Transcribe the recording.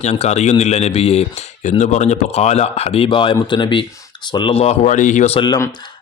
ഞങ്ങൾക്ക് അറിയുന്നില്ല നബിയെ എന്ന് പറഞ്ഞപ്പോൾ ഖാല, ഹബീബായ മുത്തുനബി സ്വല്ലല്ലാഹു അലൈഹി വസല്ലം.